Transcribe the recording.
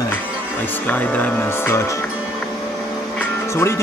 Like skydiving and such. So what do you think?